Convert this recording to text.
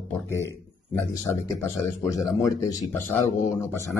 Porque nadie sabe qué pasa después de la muerte, si pasa algo o no pasa nada.